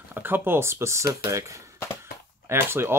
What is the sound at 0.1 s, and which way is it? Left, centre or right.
Speech, right.